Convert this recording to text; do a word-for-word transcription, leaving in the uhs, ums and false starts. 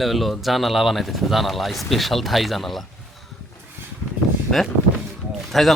হলো জানালা বানাইতেছে, জানালা, স্পেশাল থাই জানালা। হ্যাঁ, থাই।